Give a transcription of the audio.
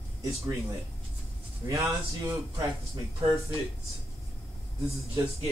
It's greenlit. To be honest with you, practice make perfect. This is just